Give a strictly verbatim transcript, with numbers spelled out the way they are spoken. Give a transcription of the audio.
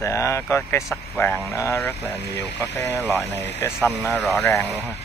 Sẽ có cái sắc vàng nó rất là nhiều, có cái loại này cái xanh nó rõ ràng luôn ha.